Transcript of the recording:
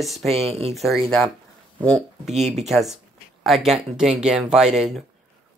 Participating in E3 that won't be because I didn't get invited.